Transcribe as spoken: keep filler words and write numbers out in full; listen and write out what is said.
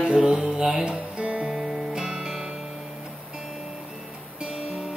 Little life.